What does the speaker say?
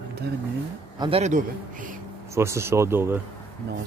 Andare nel... Andare dove? Forse so dove. No.